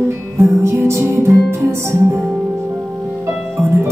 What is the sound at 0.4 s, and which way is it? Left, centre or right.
Music, right.